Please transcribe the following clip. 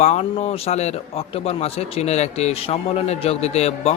সালের অক্টোবর মাসে চীনের একটি সম্মেলনে যোগ দিতে।